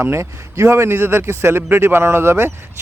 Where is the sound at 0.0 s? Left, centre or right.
Right.